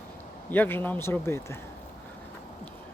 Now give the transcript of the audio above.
Як же нам зробити?